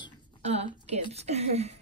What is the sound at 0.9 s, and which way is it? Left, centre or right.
Speech, right.